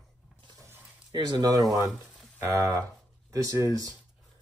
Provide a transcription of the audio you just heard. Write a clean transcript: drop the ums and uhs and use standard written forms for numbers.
Here's another one. This is